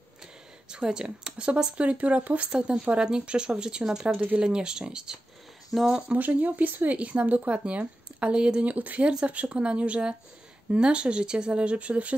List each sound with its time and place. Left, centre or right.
0.7 s speech: centre
6.1 s speech: right; by 8.6 s centre
8.6 s speech: right